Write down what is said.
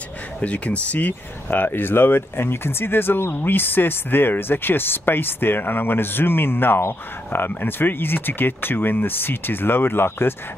As you can see, it is lowered, and you can see there's a little recess there. There's actually a space there, and I'm going to zoom in now, and it's very easy to get to when the seat is lowered like this.